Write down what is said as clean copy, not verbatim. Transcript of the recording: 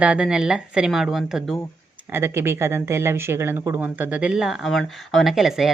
ಅದನ್ನೆಲ್ಲ ಸರಿ ಮಾಡುವಂಥದ್ದು, ಅದಕ್ಕೆ ಬೇಕಾದಂಥ ಎಲ್ಲ ವಿಷಯಗಳನ್ನು ಕೊಡುವಂಥದ್ದು, ಅದೆಲ್ಲ ಅವನ ಕೆಲಸ.